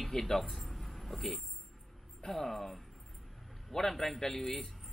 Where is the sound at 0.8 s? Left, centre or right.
Centre.